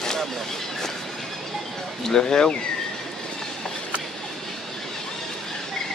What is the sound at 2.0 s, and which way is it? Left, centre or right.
Speech, centre.